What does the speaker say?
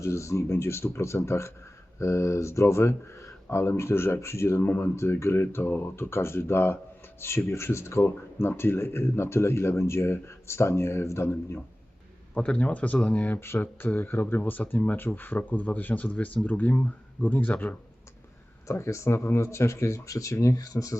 Z nich będzie w 100% zdrowy, ale myślę, że jak przyjdzie ten moment gry, to każdy da z siebie wszystko na tyle, ile będzie w stanie w danym dniu. Pater, niełatwe zadanie przed Chrobrym w ostatnim meczu w roku 2022, Górnik Zabrze. Tak, jest to na pewno ciężki przeciwnik w tym sezonie.